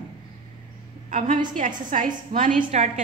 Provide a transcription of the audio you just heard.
अब हम इसकी exercise 1A start करेंगे।